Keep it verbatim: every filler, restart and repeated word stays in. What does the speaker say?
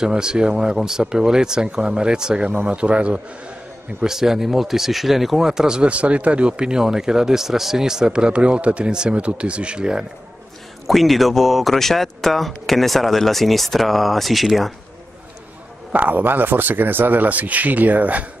Ma sia una consapevolezza e anche un'amarezza che hanno maturato in questi anni molti siciliani, con una trasversalità di opinione che da destra a sinistra per la prima volta tiene insieme tutti i siciliani. Quindi dopo Crocetta, che ne sarà della sinistra siciliana? Ma la domanda forse che ne sarà della Sicilia.